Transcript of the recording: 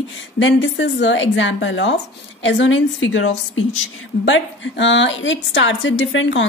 Then this is an example of assonance figure of speech, but it starts with different